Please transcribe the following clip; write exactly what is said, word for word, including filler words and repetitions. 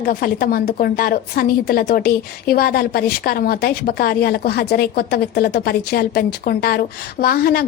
ఫలితం అందుకుంటారు. సన్నిహితులతోటి వివాదాలు పరిష్కారం అవుతాయి. శుభకార్యాలకు హాజరై కొత్త వ్యక్తులతో పరిచయాలు పెంచుకుంటారు. వాహన.